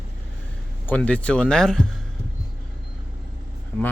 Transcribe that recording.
Кондиціонер.